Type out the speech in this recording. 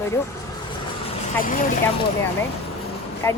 ഒരു കഞ്ഞി കുടിക്കാൻ പോകുന്നതാണ്. കഞ്ഞി.